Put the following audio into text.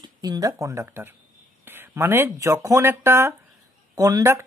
In the conductor. মানে যখন একটা কন্ডাক্টর।